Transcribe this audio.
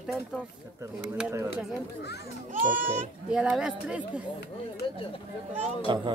Contentos, que vinieron mucha gente. Okay. Y a la vez tristes. Ajá.